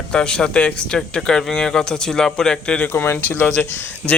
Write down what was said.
তার সাথে এক্সট্রা একটা কার্ভিংয়ের কথা ছিল। আপুর একটাই রেকমেন্ড ছিল যে